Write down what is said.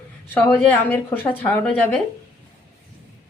সহজে আমের খোসা ছাড়ানো যাবে।